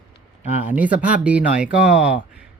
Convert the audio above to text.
อันนี้สภาพดีหน่อยก็